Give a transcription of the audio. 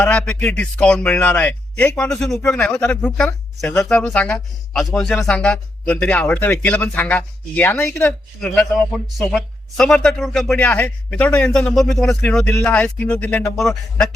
बऱ्यापैकी डिस्काउंट मिळणार आहे. एक माणूस येऊन उपयोग नाही हो, जरा ग्रुप करा, शेजारचा पण सांगा, आजूबाजूच्याला सांगा, कोणतरी आवडत्या व्यक्तीला पण सांगा. या ना इकडे टूरला जाऊ आपण सोबत. समर्थ टूर कंपनी आहे मित्रांनो. यांचा नंबर मी तुम्हाला स्क्रीनवर दिलेला आहे. स्क्रीनवर दिलेल्या नंबरवर नक्की.